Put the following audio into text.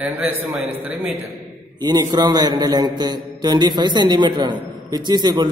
10⁻³ meter. ഈ nichrome വയറിന്റെ length 25 centimetre ആണ്, which is equal.